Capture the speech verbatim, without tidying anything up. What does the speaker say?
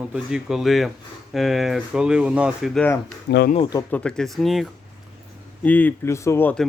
Тоді, коли, е, коли у нас іде, ну, тобто таке сніг і плюсова.